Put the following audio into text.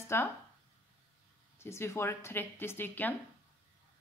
Nästa. Tills vi får 30 stycken.